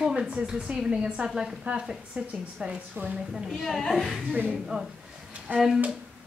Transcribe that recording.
Performances this evening has had like a perfect sitting space for when they finish. Yeah. It's really odd.